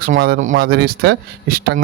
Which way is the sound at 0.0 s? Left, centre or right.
Right.